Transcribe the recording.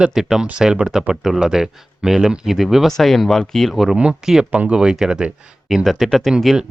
திட்டம் செயல்படுத்தப்பட்டுள்ளது. மேலும் இது விவசாயியின் வாழ்க்கையில் ஒரு முக்கிய பங்கு வகிக்கிறது. இந்த திட்டத்தின் கீழ்